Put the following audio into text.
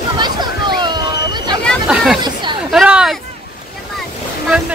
Побачила, бо ви там повернулися. Раз. Мене.